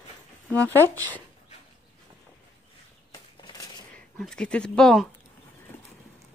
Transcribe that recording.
You want to fetch? Let's get this ball.